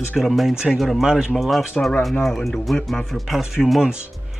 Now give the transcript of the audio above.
Just gotta maintain, gotta manage my lifestyle right now in the whip, man, for the past few months.